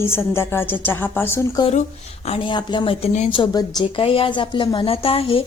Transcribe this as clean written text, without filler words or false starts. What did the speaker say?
संध्याकाळच्या चहापासून करू आणि आपल्या मैत्रिणींसोबत जे काही आज आपल्या मनात आहे.